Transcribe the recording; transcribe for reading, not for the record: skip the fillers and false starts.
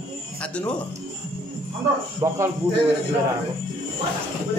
हात धुनु हो? भर्खर गुड धोएर आएको।